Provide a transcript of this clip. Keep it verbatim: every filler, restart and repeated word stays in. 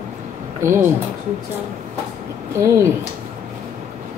Mm. Mm.